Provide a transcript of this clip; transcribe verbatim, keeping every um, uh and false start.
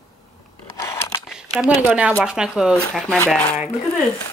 But I'm gonna go now, wash my clothes, pack my bag. Look at this.